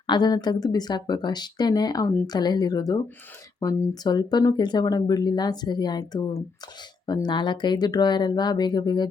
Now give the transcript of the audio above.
ಅದನ್ನು ತೆಗೆದು ಬಿಸಾಕಬೇಕು ಅಷ್ಟೇ ಅವನ ತಲೆಯಲ್ಲಿರೋದು. ಒಂದು ಸ್ವಲ್ಪನೂ ಕೆಲಸ ಮಾಡೋಕ್ಕೆ ಬಿಡಲಿಲ್ಲ. ಸರಿ ಆಯಿತು, ಒಂದು ನಾಲ್ಕೈದು ಡ್ರಾಯರ್ ಅಲ್ವಾ, ಬೇಗ ಬೇಗ.